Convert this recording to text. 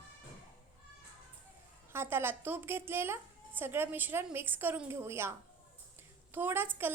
हाताला तूप घेतलेलं सगळं मिश्रण मिक्स करून घेऊया. थोडाच कलर.